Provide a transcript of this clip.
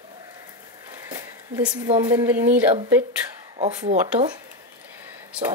This worm bin will need a bit of water, so